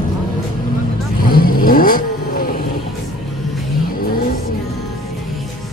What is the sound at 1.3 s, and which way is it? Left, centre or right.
Vehicle, left.